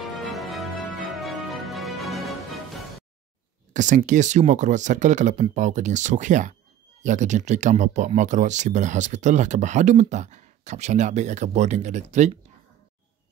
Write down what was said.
Kaseng KSU Mawkyrwat Circle kala penpau ka jing sukhia ya ka jing trikam hapo Mawkyrwat Civil Hospital ha ka bahadu menta khap shanya be ya ka boarding electric.